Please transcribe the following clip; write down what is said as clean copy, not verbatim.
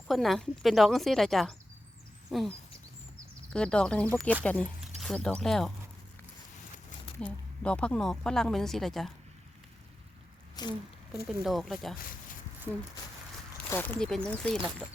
เพิ่นน่ะ เป็นดอกจั่งซี้ล่ะจ้ะ เกิดดอกแล้วนี่บ่เก็บจ้ะนี่ เกิดดอกแล้ว เนี่ย ดอกผักหนอกฝรั่งเป็นจั่งซี้ล่ะจ้ะ เพิ่นเป็นดอกแล้วจ้ะ ดอกเพิ่นสิเป็นจั่งซี้ล่ะ